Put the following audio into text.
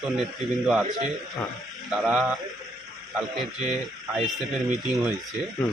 নেতৃবৃন্দ আছে, তারা কালকে যে আইএসএফ এর মিটিং হয়েছে।